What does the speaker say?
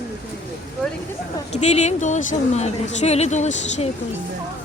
Böyle gidelim mi? Gidelim dolaşalım abi. Şöyle dolaş şey yaparız.